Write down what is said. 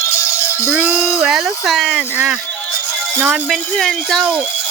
Blue elephant อ่ะ นอนเป็นเพื่อนเจ้า